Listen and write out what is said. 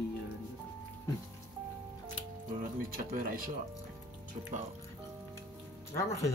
Iya. Menurut michat wae ra iso. Coba. Ora.